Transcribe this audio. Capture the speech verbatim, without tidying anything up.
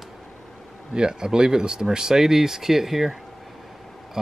Yeah, I believe it was the Mercedes kit here.